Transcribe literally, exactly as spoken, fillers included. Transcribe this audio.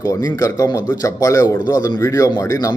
ನೀನು ಕರ್ಕೊಂಬಂದು ಚಪ್ಪಾಳೆ ಹೊಡೆದು ಅದನ್ನ ವಿಡಿಯೋ ಮಾಡಿ ನಮ್ಮ.